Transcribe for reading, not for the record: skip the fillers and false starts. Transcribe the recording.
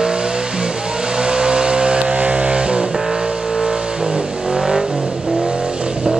(no speech)